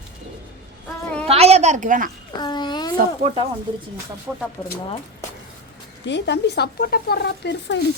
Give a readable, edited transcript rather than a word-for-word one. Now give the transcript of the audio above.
காயாக தான் இருக்கு, வேணாம். சப்போட்டா வந்துருச்சுங்க. சப்போட்டா பாருங்க. டேய் தம்பி, சப்போட்டா போடுறா, பெருசாயிடுச்சு.